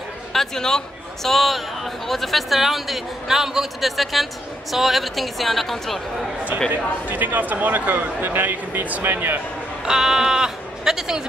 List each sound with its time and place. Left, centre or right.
0.3 s a man's voice: centre
6.7 s a man's voice: right
9.8 s speech: centre